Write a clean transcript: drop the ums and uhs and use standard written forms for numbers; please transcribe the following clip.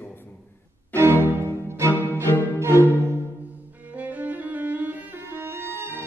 Beethoven.